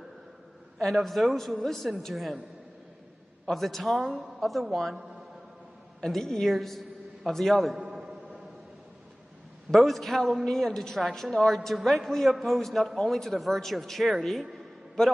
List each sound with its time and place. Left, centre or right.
0.8 s a man's voice: centre
3.4 s a man's voice: centre
5.9 s a man's voice: centre
8.0 s a sound: centre
9.7 s a man's voice: centre